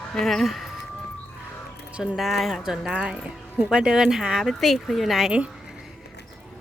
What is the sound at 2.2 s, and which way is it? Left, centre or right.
A woman's voice, centre.